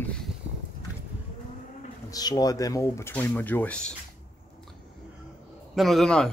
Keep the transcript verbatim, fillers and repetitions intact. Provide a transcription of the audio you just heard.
And slide them all between my joists. Then I don't know.